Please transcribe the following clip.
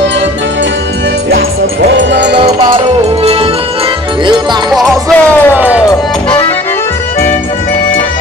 E a sanfona não parou. Eita forrozão!